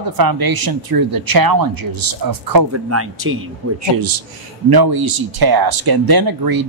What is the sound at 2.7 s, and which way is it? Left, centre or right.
Speech, right.